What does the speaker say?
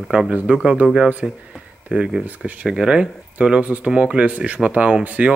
Kablis 2 gal daugiausiai. Tai irgi viskas čia gerai. Toliau su stūmokliais išmatavom sijoną.